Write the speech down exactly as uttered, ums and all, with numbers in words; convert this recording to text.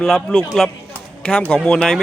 รับลูกรับข้ามของโมไนไม่